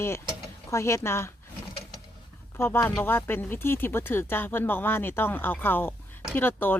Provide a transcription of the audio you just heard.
ข้อยเฮ็ดนะ พ่อบ้านบอกว่าเป็นวิธีที่บ่ถูกจ้าเพิ่นบอกว่านี่ต้องเอาเข้าทีละโต